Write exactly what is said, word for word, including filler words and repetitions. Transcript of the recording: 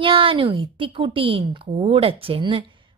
ഞാനും ഇത്തിക്കുട്ടിയും കൂടെ ചെന്ന്.